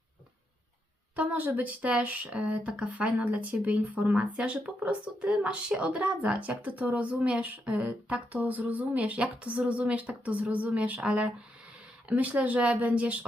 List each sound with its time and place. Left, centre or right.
1.1 s speech: centre